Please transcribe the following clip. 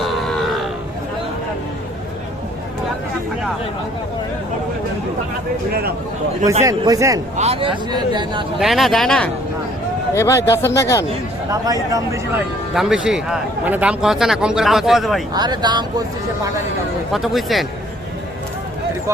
কইছেন কইছেন? দেয় না, দেয় না। এ ভাই, বেচেন না কেন? দাম বেশি ভাই। দাম বেশি মানে দাম কহছে না, কম করে কহছে? দাম কত ভাই? আরে দাম করছে সে পাটালি দাম। কত কইছেন?